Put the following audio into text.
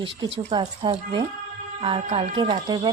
বেশ কিছু কাজ থাকবে। আর কালকে রাতের বেলা।